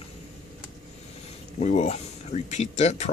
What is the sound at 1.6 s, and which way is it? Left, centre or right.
Speech, left.